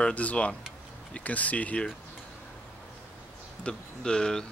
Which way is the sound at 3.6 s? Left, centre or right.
Centre.